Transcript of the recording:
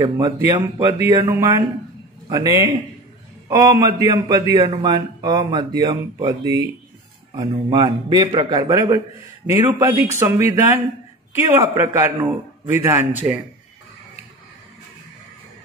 મધ્યમ પદી અનુમાન અને અમધ્યમ પદી અનુમાન. અમધ્યમ પદી અનુમાન, બે પ્રકાર, બરાબર. નિરુપાધિક સંવિધાન કેવા પ્રકારનું વિધાન છે?